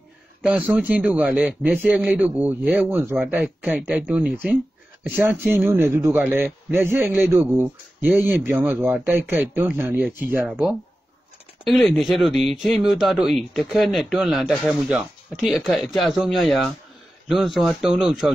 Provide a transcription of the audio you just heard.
တန်ဆွမ်းချင်းတို့ကလည်း နယ်ချဲ့အင်္ဂလိပ်တို့ကို ရဲဝံ့စွာ တိုက်ခိုက်တိုက်တွန်းနေစဉ် အခြားချင်းမျိုးနွယ်စုတို့ကလည်း နယ်ချဲ့အင်္ဂလိပ်တို့ကို ရဲရင့်ပြောင်မြောက်စွာ တိုက်ခိုက်တွန်းလှန်လျက်ရှိကြတာပေါ့။ အင်္ဂလိပ်နယ်ချဲ့တို့သည် ချင်းအမျိုးသားတို့၏ တခဲနက်တွန်းလှန်တိုက်ခိုက်မှုကြောင့် အထိအခိုက်အကျအဆုံးများရာ လွန်စွာတုန်လှုပ်ချောက်